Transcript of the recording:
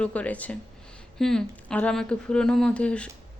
করেছে। আর আমাকে পুরোনো মতো।